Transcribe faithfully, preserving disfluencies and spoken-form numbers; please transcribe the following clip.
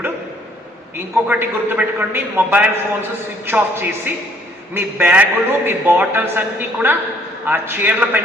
ఇంకొకటి గుర్తుపెట్టుకోండి, mobile phones switch off చేసి మీ బ్యాగులు, మీ బాటిల్స్ అన్నీ కూడా ఆ చైర్ల పైన.